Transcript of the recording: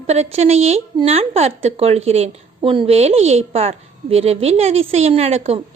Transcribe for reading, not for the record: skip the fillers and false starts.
பிரச்சனையை நான் பார்த்து கொள்கிறேன். உன் வேலையை பார். விரைவில் அதிசயம் நடக்கும்.